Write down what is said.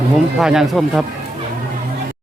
ผมพายางส้มครับ